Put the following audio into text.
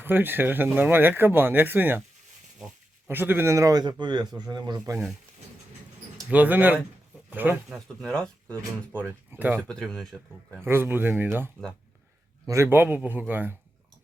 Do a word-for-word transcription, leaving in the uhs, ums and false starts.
Хочеш, нормально, як кабан, як свиня. О. А що тобі не подобається по весу, що не можу понять? Владимир, Давай, давай наступний раз, коли будемо спорити, то Так. все потрібно ще погукаємо. Розбудемо її, да? Да. Може, й бабу погукаємо.